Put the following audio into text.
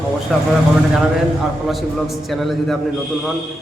অবশ্যই আপনারা কমেন্টে জানাবেন। আর পলাশী ব্লগস চ্যানেলে যদি আপনি নতুন হন,